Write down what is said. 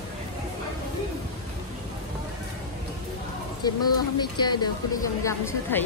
Trời mưa không đi chơi được, đi vòng vòng siêu thị.